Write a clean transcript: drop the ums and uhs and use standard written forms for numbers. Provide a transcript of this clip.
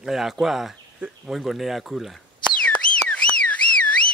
Yakwa, mũingũnĩa kula.